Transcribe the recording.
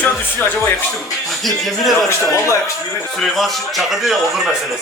Şu an düşünüyor, acaba yakıştı mı? Hayır, yemin ederim. Yakıştı, vallahi yakıştı, yemin ederim. Süleyman Çakır diyor ya, onur meselesi.